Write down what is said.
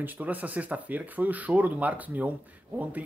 Toda essa sexta-feira, que foi o choro do Marcos Mion ontem.